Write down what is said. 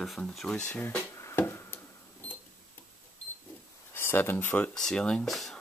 From the joists here. 7-foot ceilings.